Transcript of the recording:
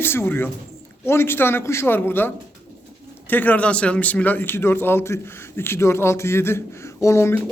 Hepsi vuruyor. 12 tane kuş var burada. Tekrardan sayalım. Bismillah. 2, 4, 6, 2, 4, 6, 7, 10, 11,